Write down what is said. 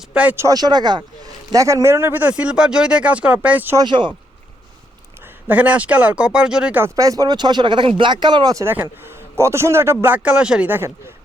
প্রায় 600 টাকা। দেখেন মেরুনের ভিতরে সিলভার জরি দিয়ে কাজ করা, প্রাইস 600। দেখেন ash colour, copper জরির কাজ, প্রাইস পড়বে 600 টাকা। দেখেন ব্ল্যাক কালারও আছে, দেখেন কত সুন্দর একটা ব্ল্যাক কালার শাড়ি। দেখেন।